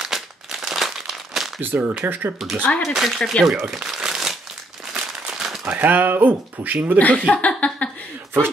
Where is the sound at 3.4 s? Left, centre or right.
Centre.